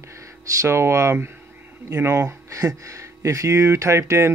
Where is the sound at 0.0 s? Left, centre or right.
Right.